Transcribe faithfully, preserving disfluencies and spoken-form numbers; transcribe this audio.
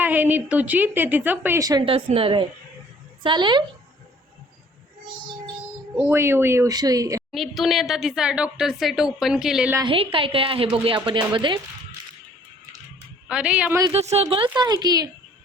आहे नितूची, ते तिचं पेशंट असणार आहे. चालेल. ओय ओय उशुई. नितूने आता तिचा doctor set open केलेला आहे. काय काय आहे बघूया आपण यामध्ये. अरे, यामध्ये तर सगळंच आहे की.